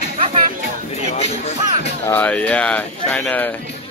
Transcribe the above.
Yeah, trying to.